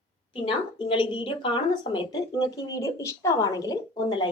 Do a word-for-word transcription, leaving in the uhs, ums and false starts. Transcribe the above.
പിന്നെ നിങ്ങൾ ഈ വീഡിയോ കാണുന്ന സമയത്ത് നിങ്ങൾക്ക് ഈ വീഡിയോ ഇഷ്ടമാണെങ്കിൽ ഒന്ന് ലൈക്ക്.